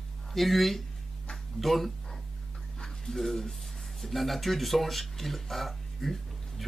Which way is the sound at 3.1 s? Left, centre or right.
Centre.